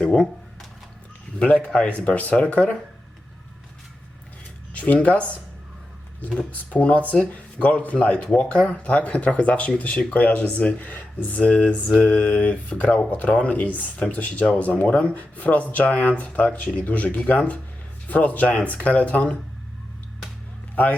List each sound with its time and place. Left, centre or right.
0.0 s speech: centre
1.4 s speech: left
4.7 s a sound: left
5.0 s speech: left
6.5 s speech: left